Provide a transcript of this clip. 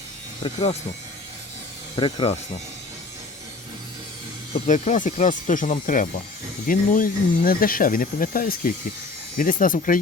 Прекрасно. Прекрасно. Тобто якраз те, що нам треба. Він, ну, не дешевий, не пам'ятаю скільки. Він десь у нас в Україні.